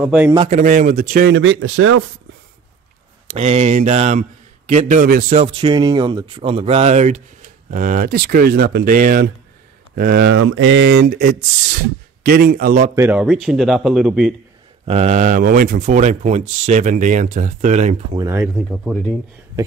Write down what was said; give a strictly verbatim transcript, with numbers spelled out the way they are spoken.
I've been mucking around with the tune a bit myself, and um, get doing a bit of self-tuning on the on the road, uh, just cruising up and down, um, and it's getting a lot better. I richened it up a little bit. Um, I went from fourteen point seven down to thirteen point eight, I think I put it in.